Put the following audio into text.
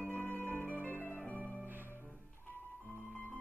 (no speech)